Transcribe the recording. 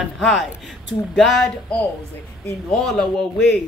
And I to guide us in all our ways.